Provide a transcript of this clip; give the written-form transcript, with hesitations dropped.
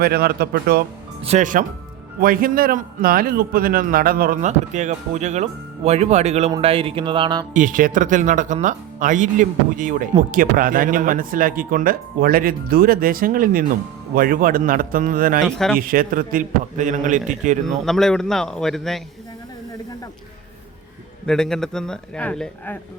വരെ നടത്തപ്പെട്ടു. ശേഷം വൈകുന്നേരം 4:30 നട തുറന്ന് പ്രത്യേക പൂജകളും വഴിപാടുകളും ഉണ്ടായിരിക്കുന്നതാണ്. ഈ ക്ഷേത്രത്തിൽ നടക്കുന്ന ആയില്യം പൂജയുടെ മുഖ്യ പ്രാധാന്യം മനസ്സിലാക്കിക്കൊണ്ട് വളരെ ദൂരദേശങ്ങളിൽ നിന്നും വഴിപാട് നടത്തുന്നതിനായി ഈ ക്ഷേത്രത്തിൽ ഭക്തജനങ്ങൾ എത്തിച്ചേരുന്നു. നമ്മളെവിടുന്നാ വരുന്നേ? നെടുങ്കണ്ടത്തുനിന്ന് രാവിലെ.